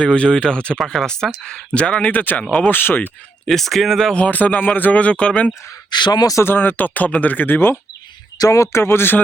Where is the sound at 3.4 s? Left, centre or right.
Centre.